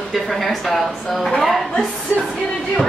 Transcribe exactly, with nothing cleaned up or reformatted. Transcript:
Different hairstyle, so well, yeah. This is gonna do